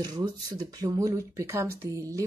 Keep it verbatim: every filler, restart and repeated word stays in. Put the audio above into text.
Roots to the plumule, which becomes the leaf.